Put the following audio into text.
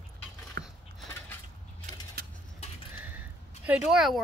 Hedorah